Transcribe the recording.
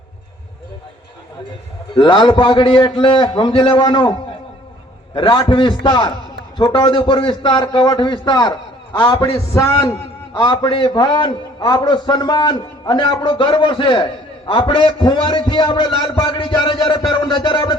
લાલ પાઘડી એટલે સમજી લેવાનું રાઠ વિસ્તાર, છોટાઉદેપુર વિસ્તાર, કવઠ વિસ્તાર. આ આપણી શાન, આપણી ભાન, આપણું સન્માન અને આપણું ગર્વ છે. આપણે ખુમારીથી આપણે લાલ પાઘડી જ્યારે જ્યારે પહેરવાનું થાય ત્યારે આપણે.